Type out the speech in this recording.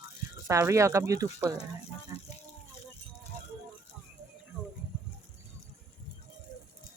สาวเรียวกับยูทูบเบอร์นะคะ